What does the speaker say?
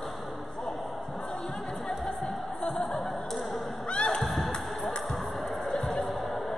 So you and Richard are kissing.